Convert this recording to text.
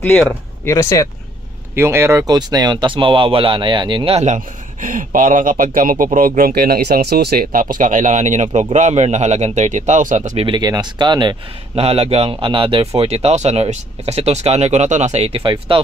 Clear, i-reset yung error codes na yon, tas mawawala na yan. Yun nga lang, parang kapag ka magpo-program kayo ng isang susi, tapos kakailanganin niyo ng programmer na halagang 30,000, tapos bibili kayo ng scanner na halagang another 40,000, or kasi itong scanner ko na to nasa 85,000.